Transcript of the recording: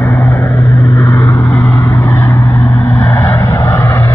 (no speech)